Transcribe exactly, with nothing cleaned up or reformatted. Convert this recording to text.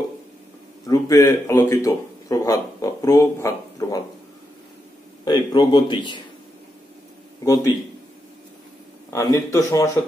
রূপে আলোকিত, প্রভাত বা প্রভাত, প্রভাত, এই প্রগতি, গতি। আর নিত্য সমাস।